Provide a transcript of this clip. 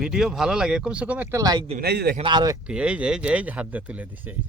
Video ভালো লাগে কমসে কম একটা লাইক দিবেন। এই যে দেখেন আরো একটি, এই যে এই যে এই যে হাত দিয়ে তুলে দিছে। এই যে।